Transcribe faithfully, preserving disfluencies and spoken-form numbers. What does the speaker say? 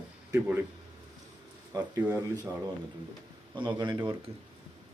അടിപൊളി party വെയറിൽ shawl വന്നിട്ടുണ്ട്. അത് നോക്കുകയാണെങ്കിൽ വർക്ക്.